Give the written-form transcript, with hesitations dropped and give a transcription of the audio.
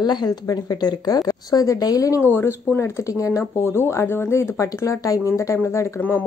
Health benefit இருக்குது. So இது daily நீங்கள் ஒரு ஸ்பூன் எடுத்துட்டிங்கன்னா போதும். அது வந்து இது பர்டிகுலர் டைம், இந்த டைமில் தான் எடுக்கணுமா?